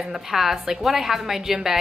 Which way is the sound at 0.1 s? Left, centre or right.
Centre.